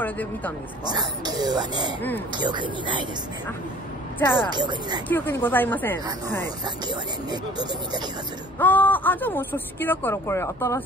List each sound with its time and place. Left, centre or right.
0.0 s speech: centre
0.9 s speech: centre
4.4 s speech: centre
5.0 s speech: centre
6.6 s speech: centre
8.5 s speech: centre